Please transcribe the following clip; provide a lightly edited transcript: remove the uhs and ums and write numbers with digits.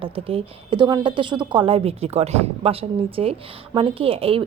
থেকেই। এই দোকানটাতে শুধু কলাই বিক্রি করে বাসার নিচেই। মানে কি এই।